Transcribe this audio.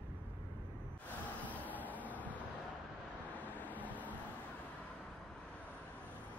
(no speech)